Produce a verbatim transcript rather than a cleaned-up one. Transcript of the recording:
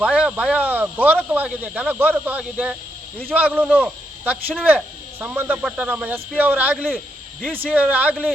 ಭಯ ಭಯ ಘೋರಕವಾಗಿದೆ, ಘನಘೋರಕವಾಗಿದೆ. ನಿಜವಾಗ್ಲೂ ತಕ್ಷಣವೇ ಸಂಬಂಧಪಟ್ಟ ನಮ್ಮ ಎಸ್ ಪಿ ಅವರಾಗಲಿ, ಡಿ ಸಿ ಅವರಾಗಲಿ.